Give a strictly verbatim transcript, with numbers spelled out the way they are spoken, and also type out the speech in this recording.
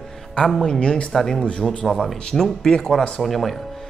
Amanhã estaremos juntos novamente. Não perca a oração de amanhã.